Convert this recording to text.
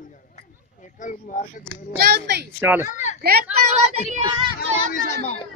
چل بئی۔ چل۔